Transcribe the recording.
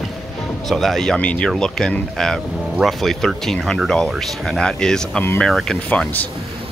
So that, I mean, you're looking at roughly $1,300, and that is American funds.